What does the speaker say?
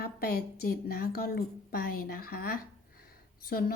87 นะก็หลุดไปนะคะ ส่วน